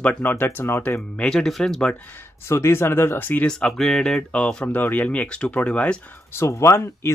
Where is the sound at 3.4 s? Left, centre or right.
Centre.